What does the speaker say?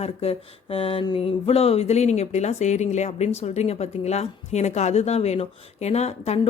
இருக்குது, நீ இவ்வளோ இதுலேயும் நீங்கள் இப்படிலாம் செய்கிறீங்களே அப்படின்னு சொல்கிறீங்க பார்த்தீங்களா? எனக்கு அதுதான் வேணும். ஏன்னா தண்டு.